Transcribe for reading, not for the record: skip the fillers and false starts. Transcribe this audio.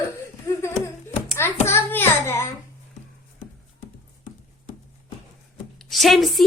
Ben sormuyorum. Şemsiye.